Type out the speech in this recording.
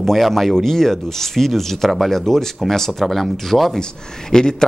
Como é a maioria dos filhos de trabalhadores que começam a trabalhar muito jovens, ele